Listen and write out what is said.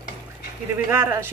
हिरवीगार अशी.